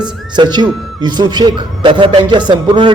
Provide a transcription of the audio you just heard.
सचिव युसुफ शेख तथा त्यांच्या संपूर्ण.